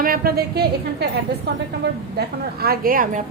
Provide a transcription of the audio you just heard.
আমি আপনাদেরকে এখানকার address, contact number দেখানোর আগে আমি।